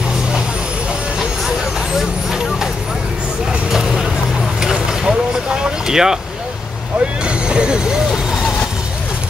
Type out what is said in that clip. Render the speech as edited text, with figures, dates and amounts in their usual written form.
Hold on the corner. Yeah. Oh, yeah.